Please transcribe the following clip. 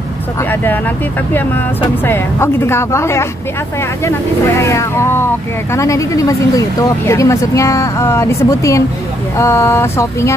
Shopee ada nanti, tapi sama suami saya. Oh gitu, gak apa ya. BA saya aja nanti saya. Ya. Oh oke. Karena nanti itu dimasukin ke YouTube. Iya. Jadi maksudnya disebutin Shopee-nya.